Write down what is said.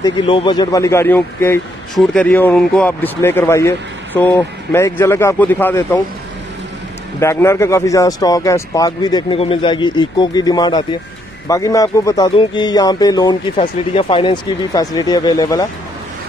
कि low budget वाली गाड़ियों के शूट करिए और उनको आप डिस्प्ले करवाइए। सो मैं एक झलक आपको दिखा देता हूँ। वैगनर का काफ़ी ज़्यादा स्टॉक है, स्पार्क भी देखने को मिल जाएगी, इको की डिमांड आती है। बाकी मैं आपको बता दूं कि यहाँ पे लोन की फैसिलिटी या फाइनेंस की भी फैसिलिटी अवेलेबल है।